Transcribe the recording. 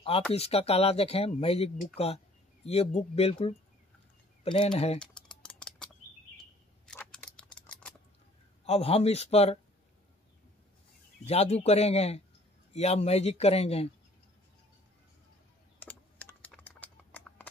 आप इसका काला देखें मैजिक बुक का, ये बुक बिल्कुल प्लेन है। अब हम इस पर जादू करेंगे या मैजिक करेंगे।